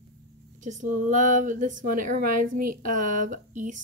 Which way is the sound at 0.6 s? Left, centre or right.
Right.